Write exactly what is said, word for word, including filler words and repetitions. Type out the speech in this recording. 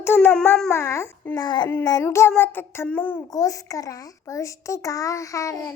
ಇದು ನಮ್ಮಮ್ಮ ನನಗೆ ಮತ್ತೆ ತಮ್ಮಂಗೋಸ್ಕರ ಪೌಷ್ಟಿಕ ಆಹಾರ.